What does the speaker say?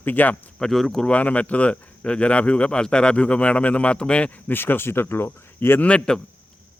അർപ്പിക്കാം, പക്ഷേ ഒരു കുർബാന മറ്റത് ജനാഭിമുഖം അൾത്താരാഭിമുഖം വേണമെന്ന് മാത്രമേ നിഷ്കർഷിച്ചിട്ടുള്ളൂ. എന്നിട്ടും